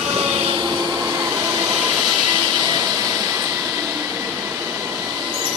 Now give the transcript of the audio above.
(no speech)